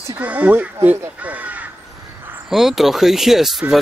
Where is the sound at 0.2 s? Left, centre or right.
Right.